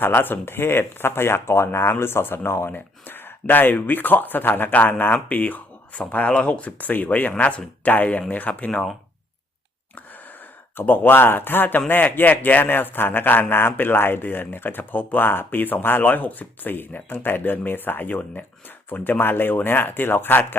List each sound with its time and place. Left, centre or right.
0.0 s a man's voice: left
10.8 s a man's voice: left